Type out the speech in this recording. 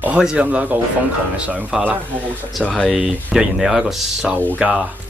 我開始諗到一個好瘋狂嘅想法啦，就係若然你有一個仇家。